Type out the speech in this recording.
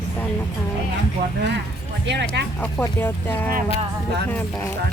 สั้นนะคะ น้ำขวดนึง ขวดเดียวเหรอจ๊ะ เอาขวดเดียวจ้า25 บาท